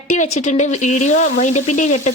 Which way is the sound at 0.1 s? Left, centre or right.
Left.